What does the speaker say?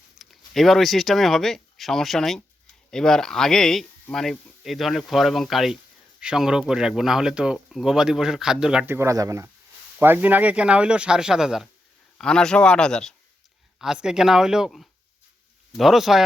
এবার ওই সিস্টেমে হবে, সমস্যা নাই। এবার আগেই মানে এই ধরনের খড় এবং কাড়ি সংগ্রহ করে রাখবো, না হলে তো গবাদি পশুর খাদ্যের ঘাটতি করা যাবে না। কয়েকদিন আগে কেনা হইলো 7,500, আনা সহ 8,000। আজকে কেনা হইলো ধরো 6।